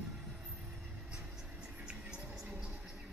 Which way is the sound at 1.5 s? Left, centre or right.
Right.